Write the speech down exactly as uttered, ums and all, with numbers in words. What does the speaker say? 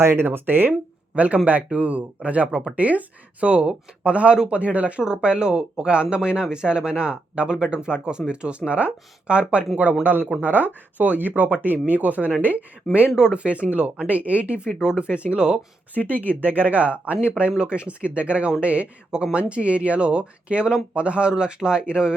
Hi అండి, నమస్తే. Welcome back to Raza Properties. So పదహారు పదిహేడు లక్షల రూపాయల్లో ఒక అందమైన విశాలమైన double bedroom flat కోసం మీరు చూస్తున్నారా? కార్ పార్కింగ్ కూడా ఉండాలనుకుంటున్నారా? సో ఈ ప్రాపర్టీ మీకోసమేనండి. మెయిన్ రోడ్డు ఫేసింగ్లో, అంటే eighty feet road ఫేసింగ్లో, సిటీకి దగ్గరగా, అన్ని ప్రైమ్ లొకేషన్స్కి దగ్గరగా ఉండే ఒక మంచి ఏరియాలో కేవలం పదహారు లక్షల ఇరవై.